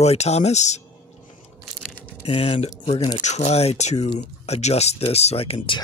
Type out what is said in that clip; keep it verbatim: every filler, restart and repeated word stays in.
Roy Thomas. And we're gonna try to adjust this so I can tell.